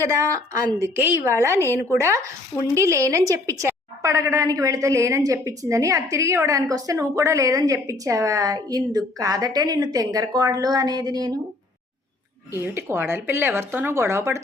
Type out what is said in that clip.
కదా, అందుకే ఇవాళ నేను కూడా ఉండి లేనని చెప్పించా. అడగడానికి వెళితే లేనని చెప్పించిందని, అది తిరిగి ఇవ్వడానికి వస్తే నువ్వు కూడా లేదని చెప్పించావా? ఇందుకు కాదటే నిన్ను తెంగర కోడలు అనేది నేను. ఏమిటి కోడలి పిల్ల ఎవరితోనో గొడవ పడుతుంది.